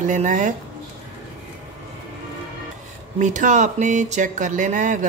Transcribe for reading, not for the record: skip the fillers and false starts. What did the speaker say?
लेना है। मीठा आपने चेक कर लेना है, अगर।